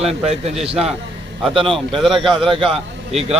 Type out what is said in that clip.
ప్రయత్నం చేసిన అతను బెదరక అదరక ఈ.